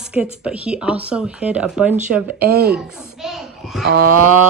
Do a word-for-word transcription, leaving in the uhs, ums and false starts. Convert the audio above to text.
But he also hid a bunch of eggs. Oh.